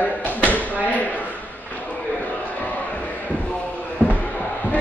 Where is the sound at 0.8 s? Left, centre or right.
Left.